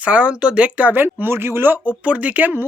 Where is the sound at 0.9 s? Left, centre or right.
Right.